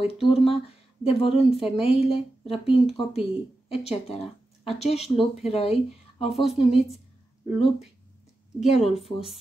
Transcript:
Turma, devorând femeile, răpind copiii, etc. Acești lupi răi au fost numiți lupi Gerulfus.